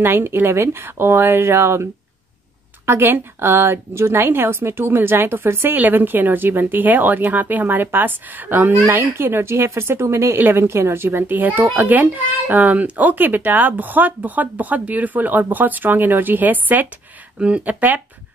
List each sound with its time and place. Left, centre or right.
0.0 s speech: right
2.9 s a woman's voice: right